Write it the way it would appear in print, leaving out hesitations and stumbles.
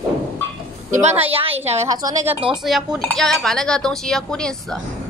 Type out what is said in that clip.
你帮他压一下呗。他说那个螺丝要固定，要把那个东西要固定死。